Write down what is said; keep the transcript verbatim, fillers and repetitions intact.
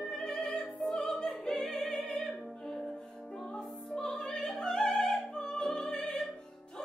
Zum Himmel, das bald ein Weib.